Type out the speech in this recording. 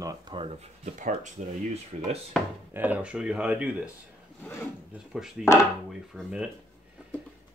Not part of the parts that I use for this. And I'll show you how I do this. Just push these out of the way for a minute.